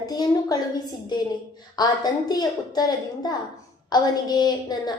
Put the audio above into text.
ತಂತಿಯನ್ನು ಕಳುಹಿಸಿದ್ದೇನೆ. ಆ ತಂತಿಯ ಉತ್ತರದಿಂದ ಅವನಿಗೆ ನನ್ನ.